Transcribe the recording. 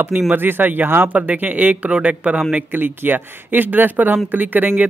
अपनी मर्जी से। यहाँ पर देखें एक प्रोडक्ट पर हमने क्लिक किया, इस ड्रेस पर हम क्लिक करेंगे।